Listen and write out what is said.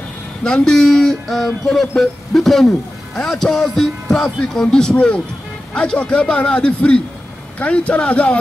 Na ndị Korokpe, bikonu, anyị achọghịzi traffic on this road. Anyị chọrọ ka ebe a na-adị free, ka anyị chọrọ aga.